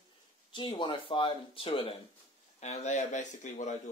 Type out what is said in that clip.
G105 and two of them. And they are basically what I do.